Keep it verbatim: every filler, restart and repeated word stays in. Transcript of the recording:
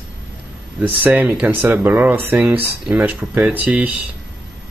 The same, you can set up a lot of things, image property.